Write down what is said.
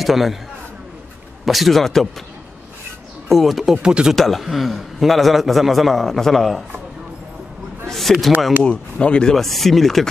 Nani basite oza na top oyo po tozotala. Nga naza na 7 mois yango naoke déjà ba 6000 et quelques.